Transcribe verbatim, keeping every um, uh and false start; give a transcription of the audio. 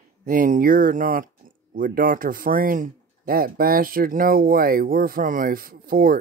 Then you're not with Doctor Friend? That bastard? No way. We're from a fort.